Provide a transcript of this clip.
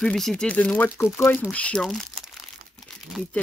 Publicité de noix de coco, ils sont chiants.